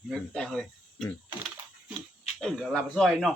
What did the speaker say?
แต่เฮ้ย เอ้ย ก็ลาบซอยเนาะ